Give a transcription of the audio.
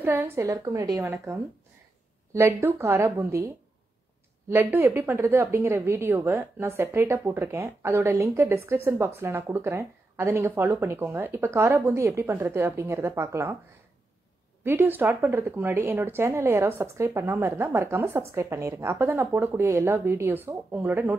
Friends, எல்லாருக்கும் என்னுடைய வணக்கம். லட்டு காரா பூந்தி லட்டு எப்படி பண்ணுறது அப்படிங்கிற வீடியோவை நான் செப்பரேட்டாக போட்டிருக்கேன். அதோட லிங்க்கை டிஸ்கிரிப்ஷன் பாக்ஸில் நான் கொடுக்குறேன், அதை நீங்கள் ஃபாலோ பண்ணிக்கோங்க. இப்போ காரா பூந்தி எப்படி பண்ணுறது அப்படிங்கிறத பார்க்கலாம். வீடியோ ஸ்டார்ட் பண்ணுறதுக்கு முன்னாடி என்னோட சேனலை யாராவது சப்ஸ்கிரைப் பண்ணாமல் இருந்தால் மறக்காமல் சப்ஸ்கிரைப் பண்ணிடுங்க. அப்போ தான் நான் போடக்கூடிய எல்லா வீடியோஸும் உங்களோட